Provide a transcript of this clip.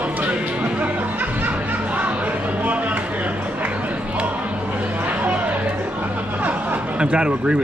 I've got to agree with